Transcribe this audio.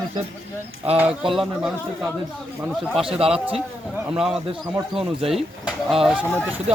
মানুষের কল্যাণের, মানুষের কাজের, মানুষের পাশে দাঁড়াচ্ছি। আমরা আমাদের সামর্থ্য অনুযায়ী সম্মানিত শুধু।